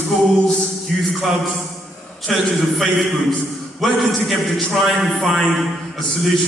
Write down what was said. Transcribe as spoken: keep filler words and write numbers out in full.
Schools, youth clubs, churches and faith groups, working together to try and find a solution.